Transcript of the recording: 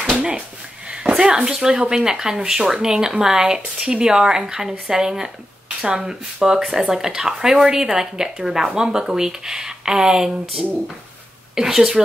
In May. So yeah, I'm just really hoping that kind of shortening my TBR and kind of setting some books as like a top priority that I can get through about one book a week, and it's just really